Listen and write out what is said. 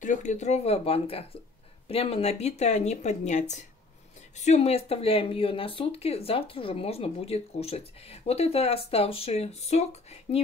Трехлитровая банка. Прямо набитая, не поднять. Все, мы оставляем ее на сутки. Завтра уже можно будет кушать. Вот это оставший сок. Не